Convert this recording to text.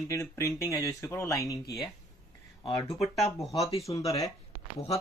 Printing है जो इसके ऊपर वो लाइनिंग की है। और दुपट्टा बहुत ही सुंदर है, बहुत।